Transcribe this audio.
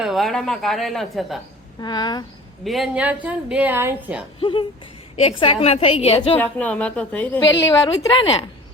વાડામાં કારેલા છે તા. હા. બે ન્યા છે ને બે અહીં છે. એક શાકના થઈ ગયા જો. શાકના અમે તો થઈ રહ્યા. પહેલી વાર ઉતરા ને.